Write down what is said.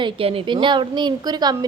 കഴിക്കാൻ. പിന്നെ അവിടുന്ന് എനിക്കൊരു കമ്പനി.